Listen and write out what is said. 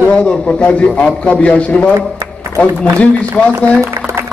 और प्रकाश जी आपका भी आशीर्वाद। और मुझे विश्वास है।